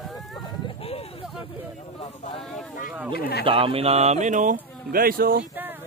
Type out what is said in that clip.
Ang dami namin oh. Guys oh.